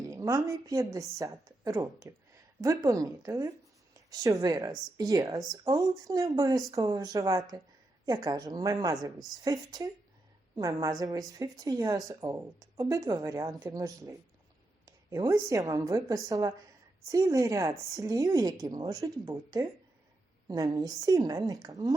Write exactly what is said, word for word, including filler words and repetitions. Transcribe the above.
Мамі п'ятдесят років. Ви помітили, що вираз years old не обов'язково вживати. Я кажу: "My mother is fifty, my mother is fifty years old". Обидва варіанти можливі. І ось я вам виписала цілий ряд слів, які можуть бути на місці іменника.